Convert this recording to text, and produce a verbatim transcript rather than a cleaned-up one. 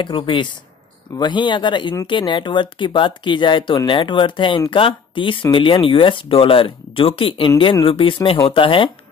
Rupees. वहीं अगर इनके नेटवर्थ की बात की जाए तो नेटवर्थ है इनका तीस million U S dollar, जो कि इंडियन रुपीस में होता है।